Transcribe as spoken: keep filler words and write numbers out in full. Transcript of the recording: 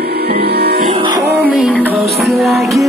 Hold me close till I get.